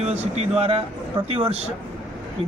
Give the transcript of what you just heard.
University દ્વારા પ્રતિવર્ષ.